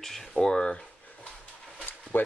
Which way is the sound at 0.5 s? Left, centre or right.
Left.